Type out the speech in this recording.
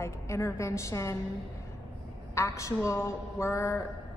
Like intervention, actual, were.